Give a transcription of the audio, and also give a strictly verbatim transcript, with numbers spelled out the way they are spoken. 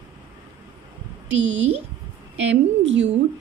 T M U.